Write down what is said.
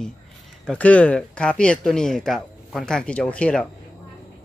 ก็คือค่า pH ตัวนี้ก็ค่อนข้างที่จะโอเคแล้ว